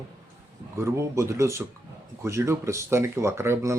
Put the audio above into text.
గురువు, బుధుడు, కుజుడు ప్రస్తుతానికి వక్రగమనంలో.